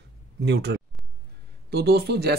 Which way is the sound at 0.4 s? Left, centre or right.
Right.